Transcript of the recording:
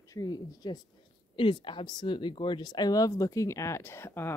Tree is just, it is absolutely gorgeous. I love looking at